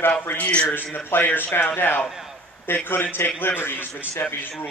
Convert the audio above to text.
About for years, and the players found out they couldn't take liberties with Steppy's rules.